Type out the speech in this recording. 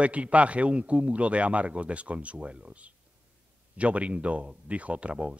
Equipaje un cúmulo de amargos desconsuelos. Yo brindo, dijo otra voz,